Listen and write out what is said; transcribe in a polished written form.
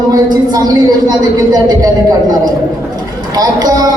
बनवायची चांगली योजना देखील त्या ठिकाणी काढणार आहे. आता.